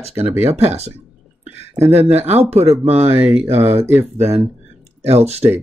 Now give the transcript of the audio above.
Going to be a passing. And then the output of my if then else statement.